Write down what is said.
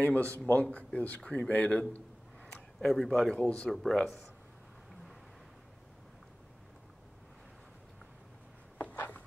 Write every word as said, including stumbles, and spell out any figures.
Famous monk is cremated, everybody holds their breath.